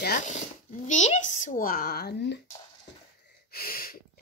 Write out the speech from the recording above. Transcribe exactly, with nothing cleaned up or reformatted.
This one.